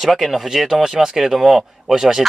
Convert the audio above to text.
千葉県の藤江と申しますけれども、お忙しい。